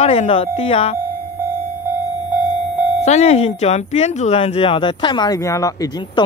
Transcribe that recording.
莲的 DR 3线型9万编组站这样，在太麻里平交道已经动。